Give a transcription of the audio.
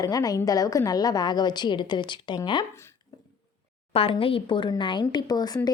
நான் இந்த அளவுக்கு நல்லா வேக வச்சு எடுத்து வச்சுக்கிட்டேங்க. பாருங்கள், இப்போ ஒரு 90%